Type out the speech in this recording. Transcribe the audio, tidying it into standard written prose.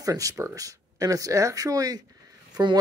Inch spurs. And it's actually, from what